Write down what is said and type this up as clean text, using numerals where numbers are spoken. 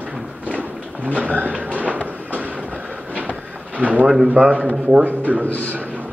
Winding back and forth through this.